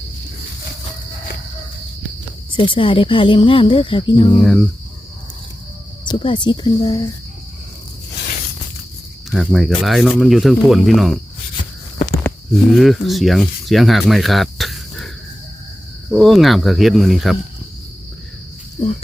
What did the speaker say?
เสือสาได้ผ้าเล่มงามเด้อค่ะพี่น้อง แม่น สุภาษิตเพิ่นว่า ฮากไม้ก็หลายเนาะ มันอยู่เทิงโพนพี่น้อง เสียงฮากไม้ขาด โอ้ งามคักเห็ดมื้อนี้ครับ โอ้